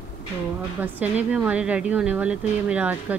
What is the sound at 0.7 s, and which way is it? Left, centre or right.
Speech, centre.